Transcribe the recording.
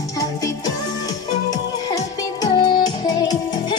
Happy birthday, happy birthday.